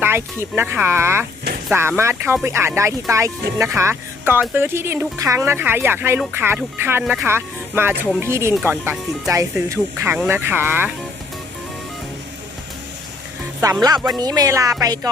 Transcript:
ใต้คลิปนะคะ สามารถเข้าไปอ่านได้ที่ใต้คลิปนะคะ ก่อนซื้อที่ดินทุกครั้งนะคะ อยากให้ลูกค้าทุกท่านนะคะ มาชมที่ดินก่อนตัดสินใจซื้อทุกครั้งนะคะ สำหรับวันนี้เมลาไปก่อน